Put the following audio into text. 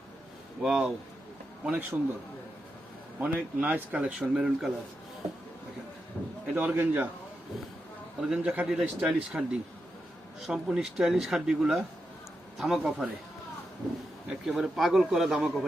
Wow, অনেক সুন্দর, অনেক nice collection, maroon colour. দেখেন, এটা অর্গেঞ্জা, অর্গেঞ্জা খাড্ডিটা স্টাইলিশ খাড্ডি, সম্পূর্ণ স্টাইলিশ খাড্ডিগুলা ধামাক অফারে, একেবারে পাগল করা ধামাক অফার।